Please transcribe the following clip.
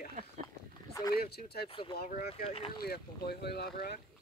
So we have two types of lava rock out here. We have Pahoehoe lava rock.